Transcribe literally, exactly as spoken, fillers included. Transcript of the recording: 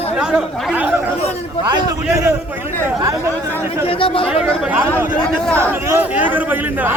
పగిలిందా?